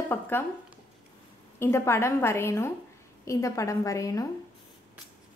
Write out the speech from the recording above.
பக்கம் இந்த படம் வரையணும், இந்த படம் வரையணும்.